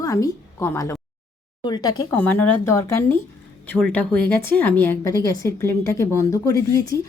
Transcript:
আমি কমালো। ঝোলটাকে কমানোর আর দরকার নেই, ঝোলটা হয়ে গেছে। আমি একবারে গ্যাসের ফ্লেমটাকে বন্ধ করে দিয়েছি।